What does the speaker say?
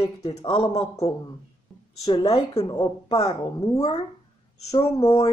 Ik dit allemaal kon. Ze lijken op parelmoer, zo mooi.